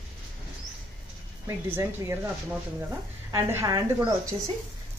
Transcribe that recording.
మీకు డిజైన్ క్లియర్గా అర్థమవుతుంది కదా. అండ్ హ్యాండ్ కూడా వచ్చేసి